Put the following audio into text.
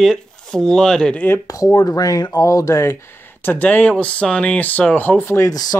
It flooded. It poured rain all day. Today it was sunny, so hopefully the sun.